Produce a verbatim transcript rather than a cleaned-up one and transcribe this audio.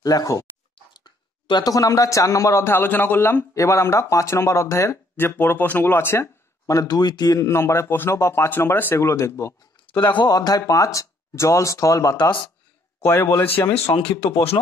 লেখো। তো এতক্ষণ আমরা চার নম্বর অধ্যায় আলোচনা করলাম। এবার আমরা পাঁচ নম্বর অধ্যায়ের যে বড় প্রশ্নগুলো আছে, মানে দুই তিন নম্বরের প্রশ্ন বা পাঁচ নম্বরের, সেগুলো দেখব। তো দেখো, অধ্যায় পাঁচ, জল স্থল বাতাস, কয়ে বলেছি আমি সংক্ষিপ্ত প্রশ্ন।